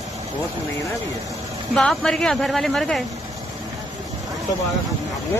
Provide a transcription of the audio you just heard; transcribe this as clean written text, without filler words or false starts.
होश में नहीं है ना अभी ये। बाप मर गया, घर वाले मर गए।